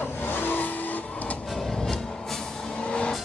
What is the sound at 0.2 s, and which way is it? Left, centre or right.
Vehicle, left.